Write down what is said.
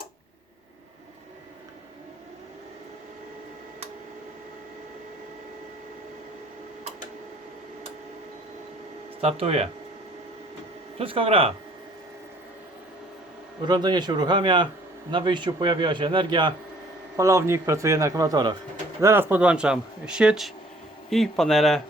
Startuje. Wszystko gra. Urządzenie się uruchamia. Na wyjściu pojawiła się energia. Falownik pracuje na akumulatorach. Zaraz podłączam sieć i panele.